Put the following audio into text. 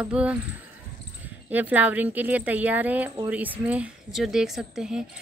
अब ये फ्लावरिंग के लिए तैयार है और इसमें जो देख सकते हैं।